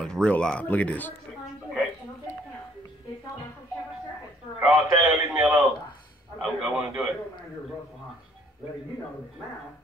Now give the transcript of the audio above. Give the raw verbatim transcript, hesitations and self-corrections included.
Real live. Look at this. Okay. Oh, Taylor, leave me alone. I'm going to do it. Letting you know that now.